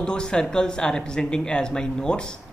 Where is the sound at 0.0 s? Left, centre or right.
Centre.